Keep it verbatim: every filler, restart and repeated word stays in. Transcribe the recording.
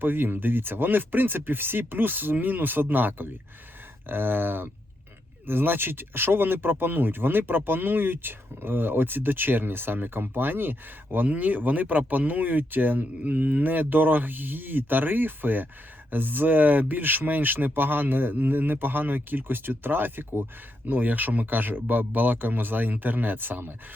Повім, дивіться, вони, в принципі, всі плюс-мінус однакові. Е, Значить, що вони пропонують? Вони пропонують, е, оці дочерні самі компанії, вони, вони пропонують е, недорогі тарифи з більш-менш непогано, не- непоганою кількістю трафіку, ну, якщо ми кажемо, балакаємо за інтернет саме.